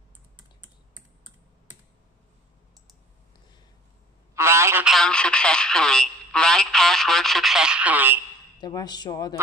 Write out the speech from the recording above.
Write account successfully. Write password successfully. แต่ว่า show the.